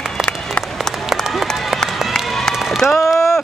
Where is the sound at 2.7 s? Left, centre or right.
Centre.